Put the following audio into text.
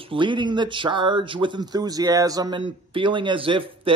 Leading the charge with enthusiasm and feeling as if